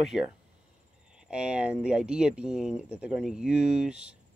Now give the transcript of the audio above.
Here. And the idea being that they're going to use